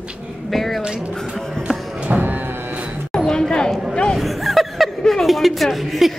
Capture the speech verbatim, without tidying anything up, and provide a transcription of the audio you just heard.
Barely. A long tongue. Don't. A long tongue.